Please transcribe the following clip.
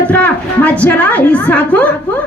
మధ్యలో ఇస్సాకు.